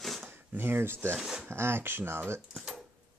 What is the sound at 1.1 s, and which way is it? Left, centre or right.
Speech, centre.